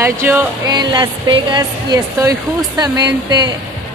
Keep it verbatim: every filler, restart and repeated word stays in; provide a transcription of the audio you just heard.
Yo en Las Vegas y estoy justamente.